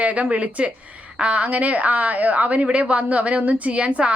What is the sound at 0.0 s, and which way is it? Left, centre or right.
A woman's voice, right.